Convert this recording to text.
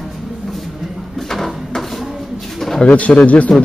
Aveți și registru.